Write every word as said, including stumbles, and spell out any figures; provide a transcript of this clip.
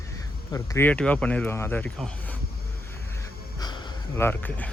ஒரு க்ரியேட்டிவாக பண்ணியிருக்காங்க. அது வரைக்கும் நல்லாயிருக்கு.